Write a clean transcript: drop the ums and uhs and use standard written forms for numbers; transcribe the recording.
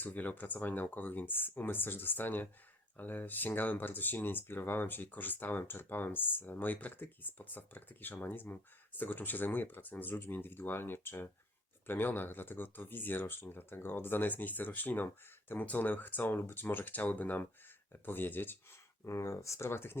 Wiele opracowań naukowych, więc umysł coś dostanie, ale sięgałem bardzo silnie, inspirowałem się i korzystałem, czerpałem z mojej praktyki, z podstaw praktyki szamanizmu, z tego, czym się zajmuję, pracując z ludźmi indywidualnie czy w plemionach, dlatego to wizja roślin, dlatego oddane jest miejsce roślinom, temu, co one chcą lub być może chciałyby nam powiedzieć. W sprawach technicznych.